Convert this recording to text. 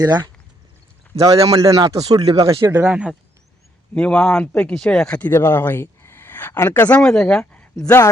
तिला जाऊ द्या म्हणलं ना, आता सोडली बघा शेड राहणार निवांतपैकी शेळ्या खाती द्या बघा भाई. आणि कसा माहिती आहे का? झाड.